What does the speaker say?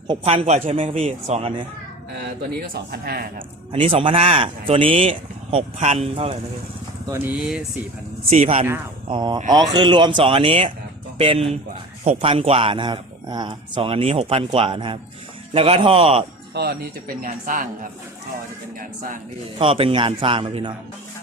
6,000กว่าใช่ไหมครับพี่สองอันนี้ ตัวนี้ก็2,500ครับ อันนี้2,500ตัวนี้6,000เท่าไหร่นะพี่ ตัวนี้4,000 4,000อ๋อ คือรวมสองอันนี้ ครับก็ เป็น 6,000กว่า 6,000กว่านะครับ สองอันนี้6,000กว่านะครับ แล้วก็ท่อ ท่อนี้จะเป็นงานสร้างครับท่อจะเป็นงานสร้างที่ ท่อเป็นงานสร้างนะพี่เนาะ